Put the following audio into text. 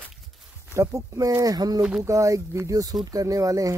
टपुक में हम लोगों का एक वीडियो शूट करने वाले हैं।